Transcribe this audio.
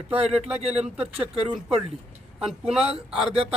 टॉयलेटला गेल्यानंतर चक्कर येऊन पडली आणि पुन्हा अर्ध्या.